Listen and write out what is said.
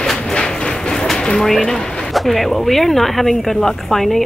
The more you know. Okay, well, we are not having good luck finding